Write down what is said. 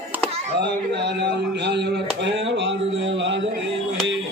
ఓం నారాయణాయ విద్మహే వాసుదేవాయ ధీమహి.